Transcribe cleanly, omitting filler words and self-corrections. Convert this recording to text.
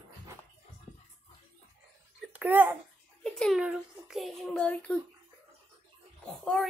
Subscribe, hit the notification bell.